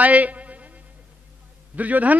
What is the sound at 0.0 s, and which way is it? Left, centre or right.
Music, right.